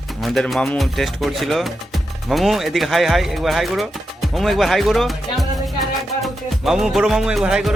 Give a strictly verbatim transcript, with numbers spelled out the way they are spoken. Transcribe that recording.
আমাদের মামু টেস্ট করছিল। মামু, এদিকে হাই হাই, একবার হাই করো। মামু, একবার হাই করো। মামু, বড় মামু, একবার হাই করো।